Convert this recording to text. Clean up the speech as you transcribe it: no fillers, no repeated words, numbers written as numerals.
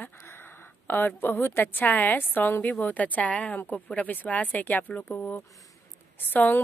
और बहुत अच्छा है, सॉन्ग भी बहुत अच्छा है। हमको पूरा विश्वास है कि आप लोग को वो सॉन्ग।